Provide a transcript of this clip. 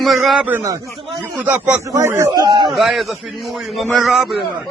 Номера, блин, і куди пакують. Да, я зафільмую номера, блин.